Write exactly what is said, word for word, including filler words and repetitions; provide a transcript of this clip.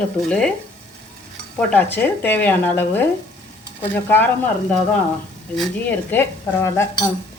தூள் போட்டாச்சு. தேவையான அளவு. கொஞ்சம் காரமாக இருந்தால் தான், இஞ்சியும் இருக்குது, பரவாயில்ல.